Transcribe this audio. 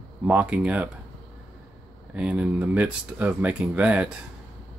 Mocking up. And in the midst of making that,